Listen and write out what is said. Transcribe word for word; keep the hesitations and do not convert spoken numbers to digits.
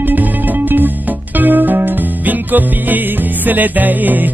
Vin copii să le dai.